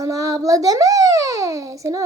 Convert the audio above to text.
Bana abla deme. Seni.